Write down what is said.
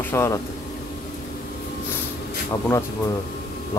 Așa arată. Abonați-vă la